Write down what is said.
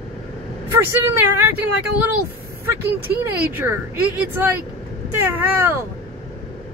For sitting there acting like a little freaking teenager. It's like, the hell?